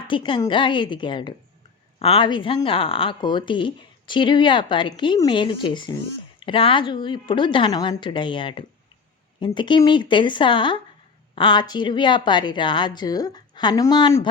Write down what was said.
ఆర్థికంగా ఎదిగాడు. ఆ విధంగా ఆ కోతి చిరు వ్యాపారికి మేలు చేసింది. రాజు ఇప్పుడు ధనవంతుడయ్యాడు. ఇంతకీ మీకు తెలుసా, ఆ చిరు వ్యాపారి రాజు హనుమాన్.